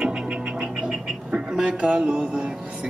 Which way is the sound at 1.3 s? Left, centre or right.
Right.